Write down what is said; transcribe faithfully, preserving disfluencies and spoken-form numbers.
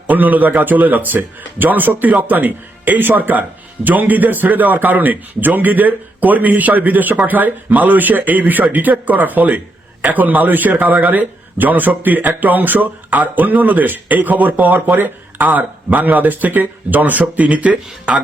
অন্যান্য জায়গা চলে যাচ্ছে। জনশক্তি রপ্তানি, এই সরকার জঙ্গিদের ছেড়ে দেওয়ার কারণে জঙ্গিদের কর্মী হিসাবে বিদেশে পাঠায়। মালয়েশিয়া এই বিষয় ডিটেক্ট করার ফলে এখন মালয়েশিয়ার কারাগারে জনশক্তির একটা অংশ, আর অন্যান্য দেশ এই খবর পাওয়ার পরে আর বাংলাদেশ থেকে জনশক্তি নিতে।